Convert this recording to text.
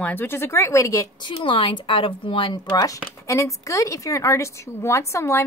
Lines, which is a great way to get two lines out of one brush. And it's good if you're an artist who wants some line.